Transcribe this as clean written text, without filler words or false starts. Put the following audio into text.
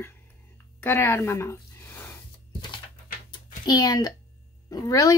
Got it out of my mouth. And really